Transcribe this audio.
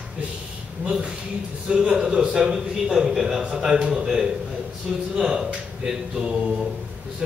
で、まずそれが例えばセラミックヒーターみたいな硬いもので、そいつが、セ